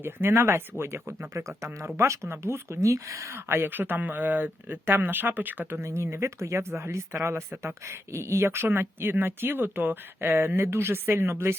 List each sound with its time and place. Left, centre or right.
0.0 s speech: right
1.3 s speech: right
3.5 s speech: right
5.8 s speech: right